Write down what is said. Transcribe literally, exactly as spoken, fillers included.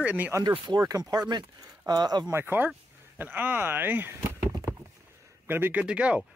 In the underfloor compartment uh, of my car, and I am gonna be good to go.